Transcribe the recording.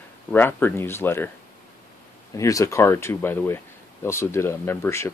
Rapper newsletter. And here's a card too, by the way. They also did a membership.